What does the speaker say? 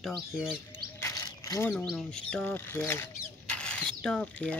Stop here. No, no, no, stop here. Stop here.